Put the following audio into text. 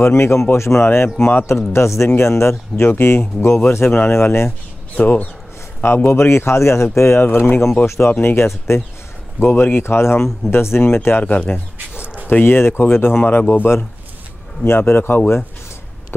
Vermi compost बना रहे हैं मात्र 10 दिन के अंदर, जो कि गोबर से बनाने वाले हैं। तो आप गोबर की खाद कह सकते हो यार, वर्मी कंपोस्ट तो आप नहीं कह सकते। गोबर की खाद हम 10 दिन में तैयार कर रहे हैं। तो ये देखोगे तो हमारा गोबर यहाँ पे रखा हुआ है।